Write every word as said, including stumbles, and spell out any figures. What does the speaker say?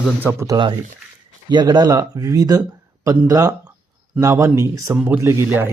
महाराजांचा पुतळा आहे. या गडाला विविध पंधरा नावांनी संबोधले गेले आहे.